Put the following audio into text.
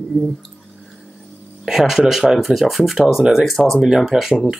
Hersteller schreiben vielleicht auch 5000 oder 6000 mAh.